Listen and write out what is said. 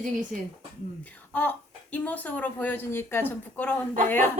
중이신. 이 모습으로 보여주니까 좀 부끄러운데요.